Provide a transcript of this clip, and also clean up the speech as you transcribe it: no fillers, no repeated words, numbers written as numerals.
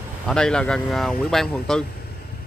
Ở đây là gần Ủy ban phường Tư.